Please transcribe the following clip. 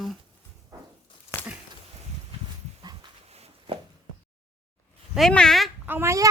เฮ้ยหมา ออกมายั